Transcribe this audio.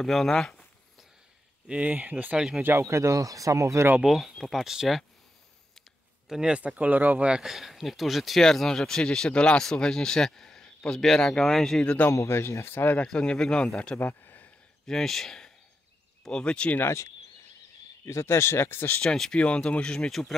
Robiona i dostaliśmy działkę do samowyrobu. Popatrzcie. To nie jest tak kolorowo, jak niektórzy twierdzą, że przyjdzie się do lasu, weźmie się, pozbiera gałęzie i do domu weźmie. Wcale tak to nie wygląda. Trzeba wziąć, powycinać. I to też jak chcesz ściąć piłą, to musisz mieć